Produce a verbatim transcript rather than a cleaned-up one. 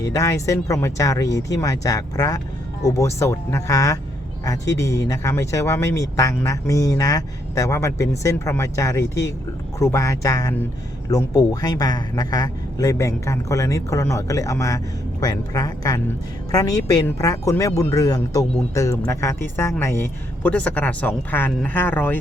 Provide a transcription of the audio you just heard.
ได้เส้นพรหมจารีที่มาจากพระอุโบสถนะคะอ่าที่ดีนะคะ ไม่ใช่ว่าไม่มีตังค์นะมีนะ แต่ว่ามันเป็นเส้นพรหมจารีที่ครูบาอาจารย์หลวงปู่ให้มานะคะ เลยแบ่งกันคนละนิดคนละหน่อยก็เลยเอามาแขวนพระกัน พระนี้เป็นพระคุณแม่บุญเรืองตรงบุญเติมนะคะ ที่สร้างในพุทธศักราช สองพันห้าร้อย